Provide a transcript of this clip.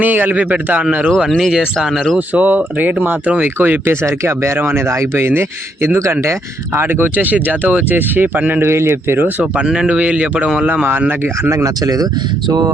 అన్నీ కలిపి పెడతా అన్నారు, అన్నీ చేస్తా అన్నారు. సో రేటు మాత్రం ఎక్కువ చెప్పేసరికి ఆ బేరం అనేది ఆగిపోయింది. ఎందుకంటే ఆడికి వచ్చేసి జత వచ్చేసి 12,000 చెప్పారు. సో 12,000 చెప్పడం వల్ల మా అన్నకి నచ్చలేదు. సో.